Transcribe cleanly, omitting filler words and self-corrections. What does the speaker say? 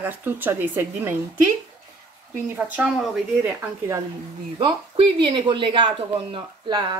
Cartuccia dei sedimenti, quindi facciamolo vedere anche dal vivo. Qui viene collegato con la